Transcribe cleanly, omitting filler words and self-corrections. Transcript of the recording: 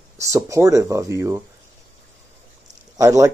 supportive of you, I'd like